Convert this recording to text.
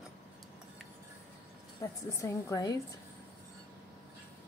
That's the same glaze.